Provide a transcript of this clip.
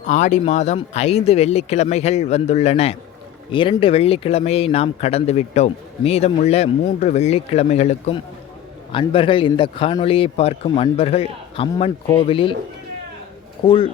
ஆடி மாதம் 5 வெள்ளிக்கிழமைகள் வந்துள்ளன. 2 வெள்ளிக்கிழமையை நாம் கடந்துவிட்டோம். மீதமுள்ள 3 வெள்ளிக்கிழமைகளுக்கும் அன்பர்கள், இந்த காணொளியை பார்க்கும் அன்பர்கள் அம்மன் கோவிலில் கூழ்.